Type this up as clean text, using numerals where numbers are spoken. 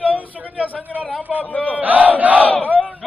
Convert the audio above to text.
Sukanya Sanjana Rambabu.